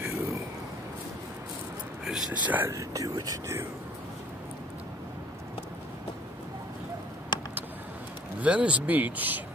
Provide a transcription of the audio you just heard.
Who has decided to do what you do. Venice Beach.